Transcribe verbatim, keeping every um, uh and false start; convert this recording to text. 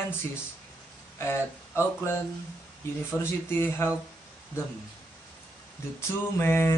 Sciences at Auckland University helped them. The two men.